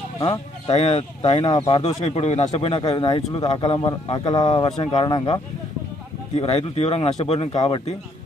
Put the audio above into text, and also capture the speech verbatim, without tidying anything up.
తగిన తగిన పారితోషికం ఇప్పుడు నష్టపోయిన రైతులు అకాల అకాల వర్షం కారణంగా రైతులు తీవ్రంగా నష్టపోయిన కాబట్టి.